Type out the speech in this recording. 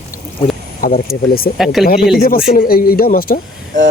আদার খেয়ে ফেলেছে। ভাই, আপনি কি দিয়ে পাচ্ছেন এইটা মাছটা?